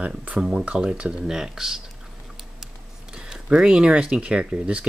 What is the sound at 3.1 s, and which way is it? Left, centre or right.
Speech, centre.